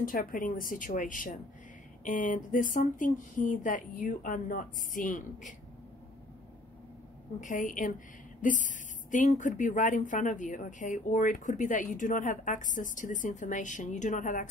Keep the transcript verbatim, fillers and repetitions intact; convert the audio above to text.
Interpreting the situation. And there's something here that you are not seeing. Okay, and this thing could be right in front of you, okay, or it could be that you do not have access to this information. You do not have access.